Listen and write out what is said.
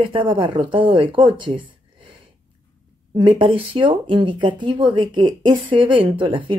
Estaba abarrotado de coches. Me pareció indicativo de que ese evento, la firma